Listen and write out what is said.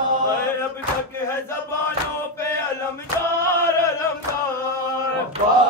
अब तक है ज़बानों पे अलमदार अलमदार।